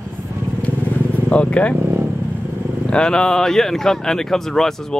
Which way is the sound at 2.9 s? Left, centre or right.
Centre.